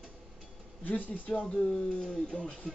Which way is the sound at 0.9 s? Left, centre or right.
Left.